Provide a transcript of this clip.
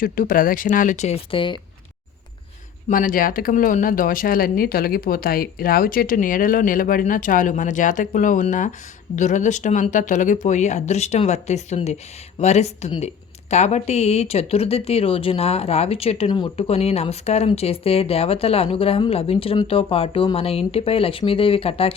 చుట్టూ ప్రదక్షిణాలు చేస్తే మన జాతకంలో ఉన్న దోషాలన్నీ తొలగిపోతాయి. రావి చెట్టు నీడలో నిలబడినా చాలు, మన జాతకంలో ఉన్న దురదృష్టమంతా తొలగిపోయి అదృష్టం వరిస్తుంది. కాబట్టి ఈ చతుర్థి రోజున రావి చెట్టును ముట్టుకొని నమస్కారం చేస్తే దేవతల అనుగ్రహం లభించడంతో పాటు మన ఇంటిపై లక్ష్మీదేవి కటాక్షం.